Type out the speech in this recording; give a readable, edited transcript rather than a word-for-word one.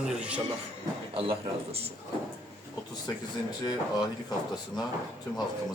İnşallah. Allah razı olsun. 38. Ahilik Haftası'na tüm halkımız.